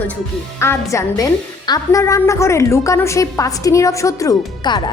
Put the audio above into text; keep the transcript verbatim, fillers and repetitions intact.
ঝুঁকি। আজ জানবেন আপনার রান্নাঘরে লুকানো সেই পাঁচটি নীরব শত্রু কারা।